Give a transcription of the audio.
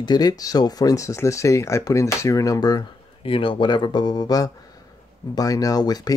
Did it. So for instance, let's say I put in the serial number, you know, whatever, blah, blah, blah, blah, buy now with